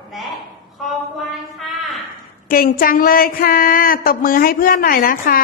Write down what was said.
และคอควายค่ะ เก่งจังเลยค่ะ ตบมือให้เพื่อนหน่อยนะคะ